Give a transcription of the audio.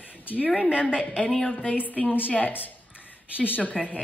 Do you remember any of these things yet? She shook her head.